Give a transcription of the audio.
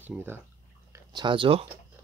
입니다. 자죠?